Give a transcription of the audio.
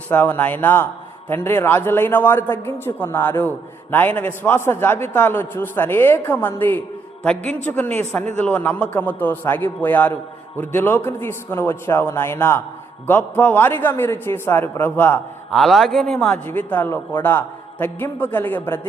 చేశావు నాయనా. తండ్రి, రాజులైన వారు తగ్గించుకున్నారు నాయన. విశ్వాస జాబితాలో చూస్తే అనేక మంది తగ్గించుకుని సన్నిధిలో నమ్మకముతో సాగిపోయారు. వృద్ధిలోకి తీసుకుని వచ్చావు నాయన. గొప్ప వారిగా మీరు చేశారు ప్రభా. అలాగనే మా జీవితాల్లో కూడా తగ్గింపు కలిగే బ్రతి.